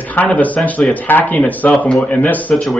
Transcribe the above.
Kind of essentially attacking itself, and in this situation.